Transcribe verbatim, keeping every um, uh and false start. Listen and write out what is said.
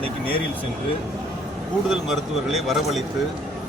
நேரில் சென்று கூடுதல் மருத்துவர்களை வரவழைத்து.